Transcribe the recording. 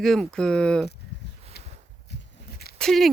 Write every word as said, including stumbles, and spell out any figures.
지금 그 틀린.